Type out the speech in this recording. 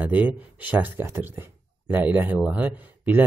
Nədir? Şərt gətirdi. La iləhə illallahı.